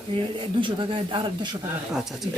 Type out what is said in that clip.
200 টাকা আর 150 টাকা। আচ্ছা আচ্ছা।